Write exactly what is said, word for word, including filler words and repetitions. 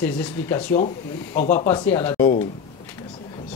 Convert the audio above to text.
Ces explications, on va passer à la Oh.